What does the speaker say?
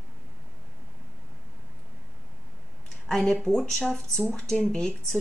Eine Botschaft sucht den Weg zu